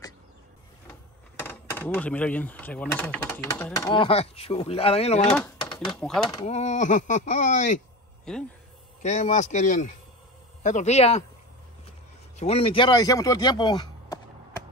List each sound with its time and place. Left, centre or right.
1.4 s speech: centre
5.9 s speech: centre
6.3 s speech: left
8.3 s speech: centre
9.0 s speech: left
12.4 s speech: centre